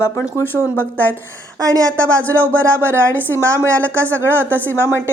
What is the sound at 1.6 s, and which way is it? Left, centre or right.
Speech, right.